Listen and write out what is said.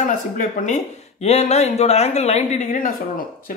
நான் சிம்ப்ளை பண்ணி, ஏன்னா இதோட ஆங்கிள் 90 டிகிரி நான் சொல்லணும். சரி.